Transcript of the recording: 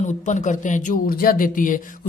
उत्पन्न करते हैं, जो ऊर्जा देती है।